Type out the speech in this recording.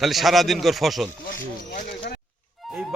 খালি সারাদিন কর ফসল। এই।